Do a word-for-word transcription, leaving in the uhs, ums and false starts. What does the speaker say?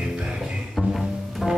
Back in.